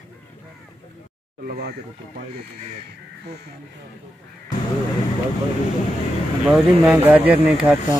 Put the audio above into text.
बाबू जी, मैं गाजर नहीं खाता।